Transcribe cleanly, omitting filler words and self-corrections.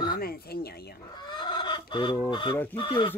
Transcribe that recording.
No me enseño yo. Pero aquí tienes.